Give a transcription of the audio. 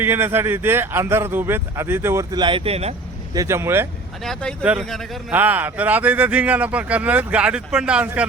घेण्यासाठी इथे अंधारात उभेत. आता इथे वरती लाईट आहे ना, त्याच्यामुळे. आणि आता इथं धिंगाणा करणार. हा, तर आता इथे धिंगाणा पण करणार आहेत, गाडीत पण डान्स करणार.